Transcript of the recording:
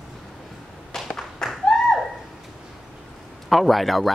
All right, all right.